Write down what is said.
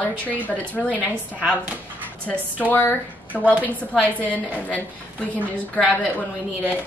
Tree, but it's really nice to have to store the whelping supplies in, and then we can just grab it when we need it.